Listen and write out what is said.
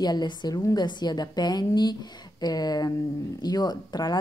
All'Esselunga sia da Penny. Io tra l'altro.